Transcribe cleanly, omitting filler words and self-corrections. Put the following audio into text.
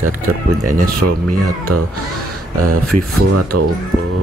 Charger punyanya Xiaomi atau Vivo atau Oppo.